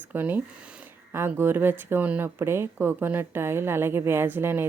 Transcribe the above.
ఆ గోరువెచ్చగా ఉన్నప్పుడే కోకోనట్ ఆయిల్ అలాగే వ్యాజ్లైన్.